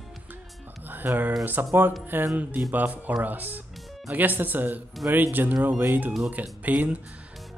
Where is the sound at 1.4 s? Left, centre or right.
Right.